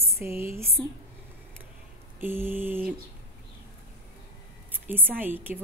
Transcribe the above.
Vocês. E isso aí, que